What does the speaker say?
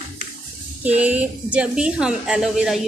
कि जब भी हम एलोवेरा।